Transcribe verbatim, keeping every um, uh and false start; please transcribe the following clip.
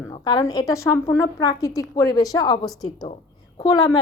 কারণ এটা সম্পূর্ণ প্রাকৃতিক পরিবেশে অবস্থিত, খোলামেলা।